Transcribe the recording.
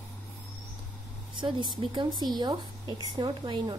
So this becomes C of x naught y naught.